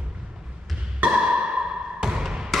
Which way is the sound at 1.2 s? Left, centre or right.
Right.